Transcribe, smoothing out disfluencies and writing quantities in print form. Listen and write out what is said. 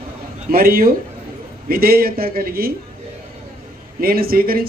మరియు విధేయత కలిగి నేను స్వీకరించ.